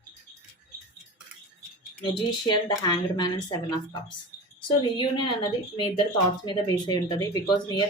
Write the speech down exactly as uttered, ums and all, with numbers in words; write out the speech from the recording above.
Magician, the Hanged Man and Seven of Cups. So reunion అన్నది మీ ఇద్దరు thoughts మీద base అయి ఉంటుంది, because near.